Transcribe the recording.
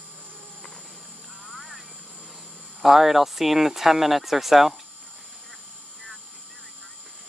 Alright, I'll see you in the 10 minutes or so.